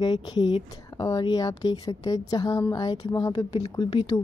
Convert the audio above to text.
गए खेत। और ये आप देख सकते हैं जहाँ हम आए थे वहाँ पे बिल्कुल भी धूप।